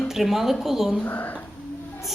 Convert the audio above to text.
Тримали колону.